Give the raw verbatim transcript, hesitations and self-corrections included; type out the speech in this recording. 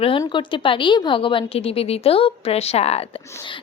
গ্রহণ করতে পারি ভগবানকে নিবেদিত প্রসাদ।